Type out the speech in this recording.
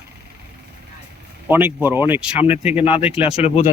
অনেক বড়, অনেক। সামনে থেকে না দেখলে আসলে বোঝা।